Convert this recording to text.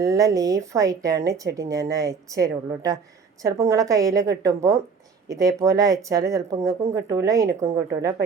ലീഫായിട്ടാണ് ചെടി ഞാൻ അയച്ചു തരുള്ളൂ കേട്ടോ. ചിലപ്പോൾ നിങ്ങളെ കയ്യിൽ കിട്ടുമ്പോൾ ഇതേപോലെ അയച്ചാൽ ചിലപ്പോൾ നിങ്ങൾക്കും കിട്ടൂല, എനിക്കും കിട്ടൂല.